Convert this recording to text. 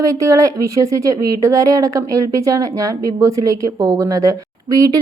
വ്യക്തികളെ വിശ്വസിച്ച് വീട്ടുകാരെ അടക്കം ഏൽപ്പിച്ചാണ് ഞാൻ ബിഗ് ബോസിലേക്ക് പോകുന്നത്. വീട്ടിൽ.